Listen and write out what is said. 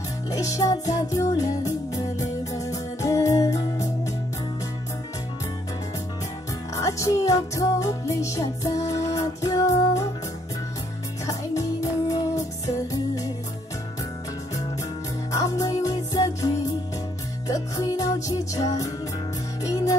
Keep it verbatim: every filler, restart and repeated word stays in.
Leisha za dio le le le le Achi ok thok leisha za dio Khai mi na rok se Amai wi za ki ka khui nao chi chai. Ina.